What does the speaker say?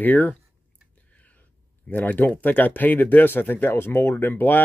Here. And then I don't think I painted this. I think that was molded in black.